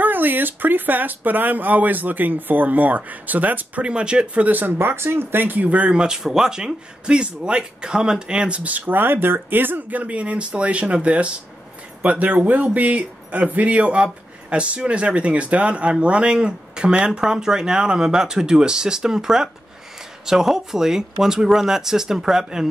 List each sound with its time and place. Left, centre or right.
0.0 s speech: right; by 22.7 s centre